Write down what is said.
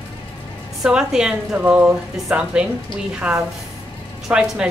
So at the end of all this sampling, we have tried to measure